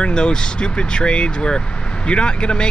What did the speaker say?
Those stupid trades where you're not going to make